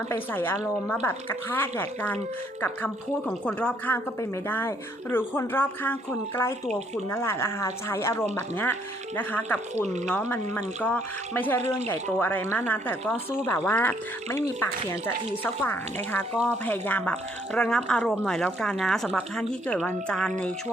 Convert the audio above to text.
ไปใส่อารมณ์มาแบบกระแทกแดกดันกับคำพูดของคนรอบข้างก็เป็นไม่ได้ หรือคนรอบข้างคนใกล้ตัวคุณนั่นแหละนะคะใช้อารมณ์แบบเนี้ยนะคะ กับคุณเนาะมันก็ไม่ใช่เรื่องใหญ่โตอะไรมากนะแต่ก็สู้แบบว่าไม่มีปากเสียงจะดีสักกว่านะคะ ก็พยายามแบบระงับอารมณ์หน่อยแล้วกันนะสำหรับท่านที่เกิดวันจันทร์ในช่วง